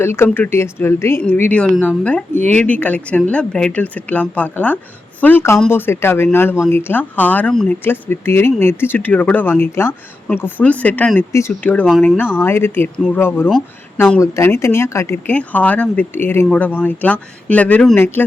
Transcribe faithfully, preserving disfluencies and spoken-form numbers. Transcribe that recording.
Welcome to T S Jewellery. இந்த வீடியோவில் நம்ம ஏடி கலெக்ஷனில் பிரைடல் செட்லாம் பார்க்கலாம். ஃபுல் காம்போ செட்டாக வேணாலும் வாங்கிக்கலாம். ஹாரம், necklace with earring, நெத்தி சுட்டியோட கூட வாங்கிக்கலாம். உங்களுக்கு ஃபுல் செட்டாக நெத்தி சுட்டியோடு வாங்கினீங்கன்னா ஆயிரத்தி எட்நூறுரூவா வரும். நான் உங்களுக்கு தனித்தனியாக காட்டியிருக்கேன். ஹாரம் வித் இயரிங்கோட வாங்கிக்கலாம். இல்லை வெறும் நெக்லஸ்.